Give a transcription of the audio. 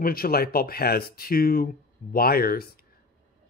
Windshield light bulb has two wires.